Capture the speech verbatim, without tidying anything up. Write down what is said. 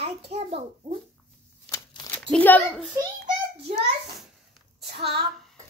I can't believe. Because Tina just talk.